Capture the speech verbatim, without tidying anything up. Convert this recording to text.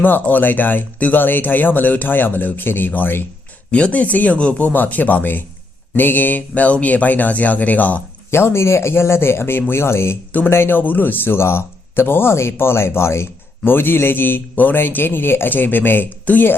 မအော်လိုက်တိုင်းသူကလည်းထိုင်ရမလို့ထားရမလို့ဖြစ်နေပါတယ်။မြို့သစ်စေးရုံကိုပို့မှဖြစ်ပါမယ်။နေခင်မအုံမြေပိုက်နာစရာကလေးကရောက်နေတဲ့အရက်လက်တဲ့အမေမွေးကလည်းသူမနိုင်တော့ဘူးလို့ဆိုကသဘောကလည်းပေါ့လိုက်ပါတယ်။မိုးကြီးလေးကြီးဝုံနိုင်ကျဲနေတဲ့အချိန်ပဲမဲ့သူ့ရဲ့